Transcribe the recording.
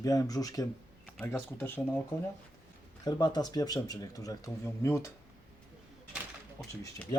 Białym brzuszkiem, mega skuteczne na okonia. Herbata z pieprzem, czy niektórzy jak to mówią miód. Oczywiście.